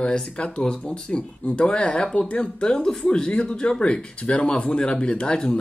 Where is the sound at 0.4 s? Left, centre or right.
Left.